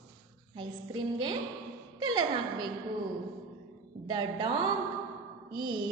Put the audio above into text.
Ice ಕ್ರೀಮ್ಗೆ colour ಹಾಕಬೇಕು. The dog.